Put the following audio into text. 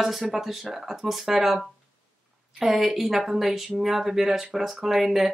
Bardzo sympatyczna atmosfera i na pewno jeśli miała wybierać po raz kolejny.